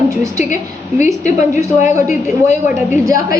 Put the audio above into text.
25, ठीक आहे. 20 ते 25 वयोगटातील ज्या काही.